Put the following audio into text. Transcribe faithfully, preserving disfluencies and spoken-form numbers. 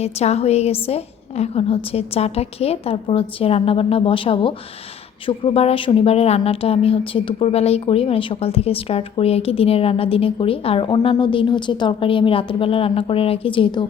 চা হয়ে গেছে, এখন হচ্ছে চাটা খেয়ে তারপর হচ্ছে রান্নাবান্না বসাবো। শুক্রবার আর শনিবারের রান্নাটা আমি হচ্ছে দুপুরবেলাই করি, মানে সকাল থেকে স্টার্ট করি আর কি, দিনের রান্না দিনে করি। আর অন্যান্য দিন হচ্ছে তরকারি আমি রাতের বেলা রান্না করে রাখি, যেহেতু।